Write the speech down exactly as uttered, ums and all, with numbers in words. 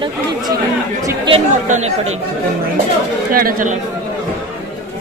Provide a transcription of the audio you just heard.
Chicken mutton ଏପଟେ। ସିଆଡ଼େ ଚାଲ।